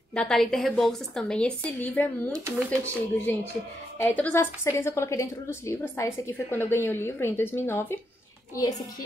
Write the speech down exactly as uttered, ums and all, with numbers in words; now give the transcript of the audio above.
Da Thalita Rebouças também. Esse livro é muito, muito antigo, gente. É, todas as pulseirinhas eu coloquei dentro dos livros, tá? Esse aqui foi quando eu ganhei o livro, em dois mil e nove. E esse aqui